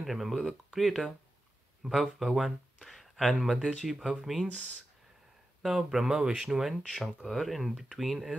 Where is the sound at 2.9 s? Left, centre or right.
Centre.